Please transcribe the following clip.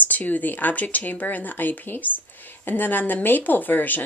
To the object chamber and the eyepiece. And then on the maple version,